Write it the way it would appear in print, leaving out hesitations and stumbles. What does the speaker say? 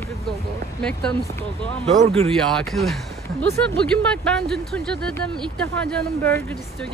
Dolu, McDonald's dolu ama. Burger ya kız. Bugün bak ben dün Tunca dedim ilk defa canım burger istiyor.